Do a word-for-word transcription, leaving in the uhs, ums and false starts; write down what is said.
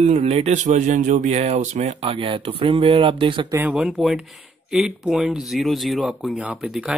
Latest version जो भी है उसमें आ गया है। तो फर्मवेयर आप देख सकते हैं one point eight point zero zero आपको यहाँ पे दिखाई।